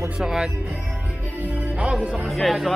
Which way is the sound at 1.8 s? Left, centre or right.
Centre.